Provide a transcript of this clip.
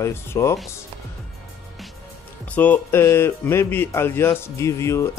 Strokes. So maybe I'll just give you